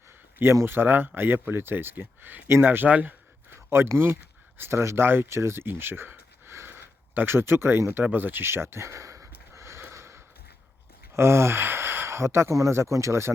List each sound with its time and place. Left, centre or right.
0.6 s speech: right
8.0 s a sound: right
11.1 s speech: right